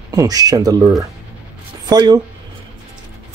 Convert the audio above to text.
Um Chandelure Foil.